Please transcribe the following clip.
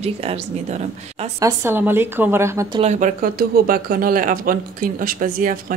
عرض می دارم. السلام علیکم و رحمت الله و برکاته. با کانال افغان Cooking، آشپزی افغانی.